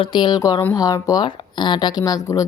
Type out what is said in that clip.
তেল গরম হওয়ার পর টাকি মাছগুলো।